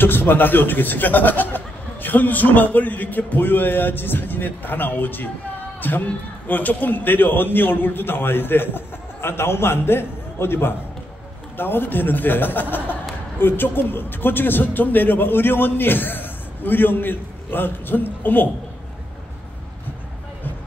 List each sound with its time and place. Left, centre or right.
0.0 s a man's voice: left
11.5 s a man's voice: left